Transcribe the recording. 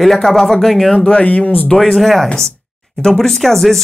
Ele acabava ganhando aí uns R$ 2. Então por isso que às vezes